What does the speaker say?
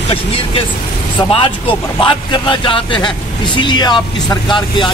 कश्मीर के समाज को बर्बाद करना चाहते हैं, इसीलिए आपकी सरकार के आज।